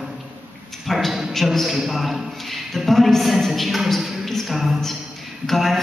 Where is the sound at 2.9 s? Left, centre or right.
Centre.